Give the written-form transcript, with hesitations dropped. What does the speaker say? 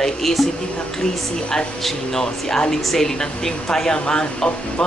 Is si Tita Chrissy at Chino, si Aling Sally ng Team Payaman. Opo.